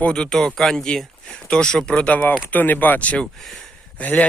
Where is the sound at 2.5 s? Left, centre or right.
Left.